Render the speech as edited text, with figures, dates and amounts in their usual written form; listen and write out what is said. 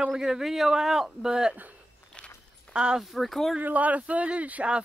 Able to get a video out, but I've recorded a lot of footage. I've